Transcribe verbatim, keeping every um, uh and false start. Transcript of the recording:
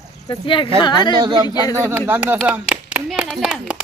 சசியா. சந்தோஷம் சந்தோஷம் சந்தோஷம். உண்மையா நல்லா.